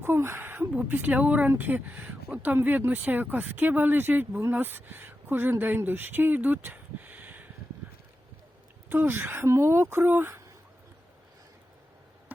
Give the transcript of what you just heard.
Бо після оранки от там видно, яка скиба лежить, бо в нас кожен день дощі йдуть. Тож мокро.